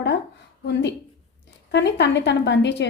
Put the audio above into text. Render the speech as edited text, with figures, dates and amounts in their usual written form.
కూడా ఉంది. కానీ తన్ని తను బందీ.